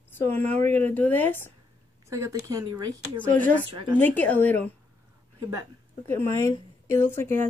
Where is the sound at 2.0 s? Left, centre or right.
Centre.